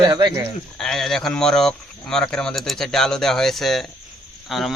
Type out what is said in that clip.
দেখুন মরকের মধ্যে দুই চারটে আলু দেওয়া হয়েছে। আমরা।